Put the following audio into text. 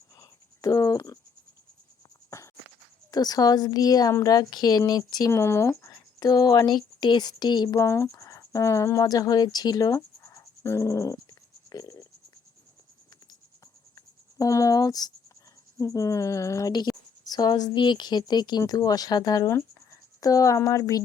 তো তো সস দিয়ে আমরা খেয়ে নিচ্ছি মোমো। তো অনেক টেস্টি এবং মজা হয়েছিল। মোমো সস দিয়ে খেতে কিন্তু অসাধারণ। তো আমার।